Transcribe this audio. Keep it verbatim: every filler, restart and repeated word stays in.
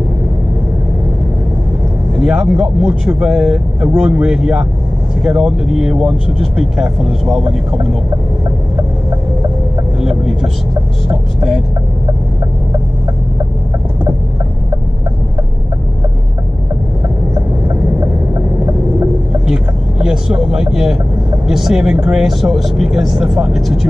And you haven't got much of a, a runway here to get onto the A one, so just be careful as well when you're coming up. It literally just stops dead. You, you're sort of like your, your saving grace, so to speak, is the fact it's a